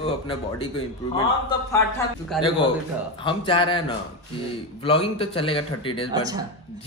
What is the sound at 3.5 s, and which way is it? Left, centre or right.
A man's voice, centre.